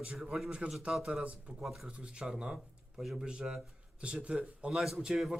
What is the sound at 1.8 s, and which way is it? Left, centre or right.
A man's voice, centre.